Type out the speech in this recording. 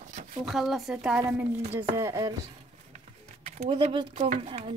وخلصت علم الجزائر. وإذا بدكم.